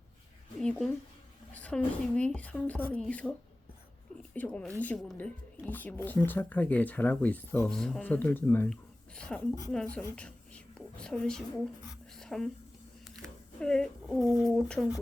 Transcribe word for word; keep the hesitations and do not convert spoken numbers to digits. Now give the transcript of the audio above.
이십, 삼십이, 삼십사, 이십사. 잠깐만, 이십오인데. 이십오. 침착하게 잘하고 있어. 삼. 서둘지 말고. 삼만 삼천이십오, 삼십오, 삼, 에, 오천.